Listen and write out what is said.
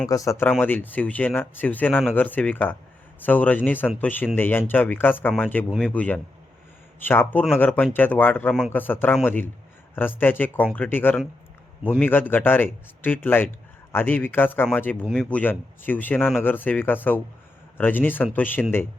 17मधील शिवसेना नगरसेविका सौ रजनी संतोष शिंदे यांच्या विकास कामांचे भूमिपूजन. शहापूर नगरपंचायत वार्ड क्रमांक 17मधील रस्त्याचे काँक्रिटीकरण, भूमिगत गटारे, स्ट्रीट लाईट आदी विकास कामाचे भूमिपूजन शिवसेना नगरसेविका सौ रजनी संतोष शिंदे.